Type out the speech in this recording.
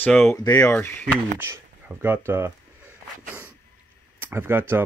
So they are huge. I've got